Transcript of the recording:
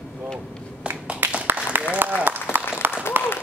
Go. Yeah.